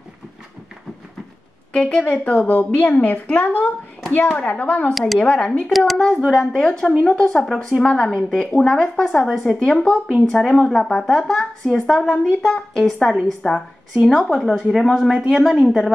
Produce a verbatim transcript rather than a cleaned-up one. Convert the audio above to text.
Que quede todo bien mezclado y ahora lo vamos a llevar al microondas durante ocho minutos aproximadamente. Una vez pasado ese tiempo, pincharemos la patata. Si está blandita, está lista. Si no, pues los iremos metiendo en intervalos.